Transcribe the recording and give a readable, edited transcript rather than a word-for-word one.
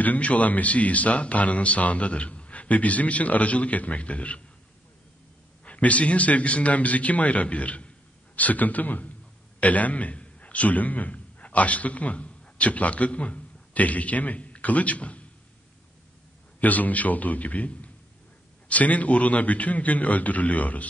Dirilmiş olan Mesih İsa Tanrı'nın sağındadır ve bizim için aracılık etmektedir. Mesih'in sevgisinden bizi kim ayırabilir? Sıkıntı mı? Elem mi? Zulüm mü? Açlık mı? Çıplaklık mı? Tehlike mi? Kılıç mı? Yazılmış olduğu gibi, senin uğruna bütün gün öldürülüyoruz.